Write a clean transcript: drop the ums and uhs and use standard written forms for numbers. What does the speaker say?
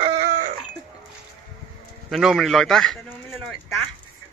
They're normally like that. They're normally like that.